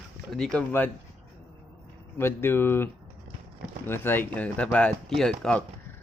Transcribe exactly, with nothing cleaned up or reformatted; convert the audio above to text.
วันนี้ก็มา มาดู มอเตอร์ไซค์รัฐบาลที่ออก